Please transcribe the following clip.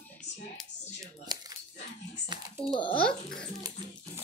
Look.